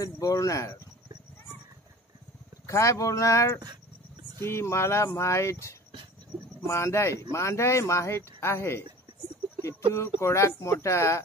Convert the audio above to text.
बोलणार, काय बोलणार की मला माहीत मांडाई माहीत आहे की तू कोडाक मोठा.